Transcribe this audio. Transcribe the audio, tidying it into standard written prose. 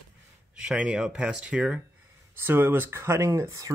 Shiny out past here. So it was cutting through.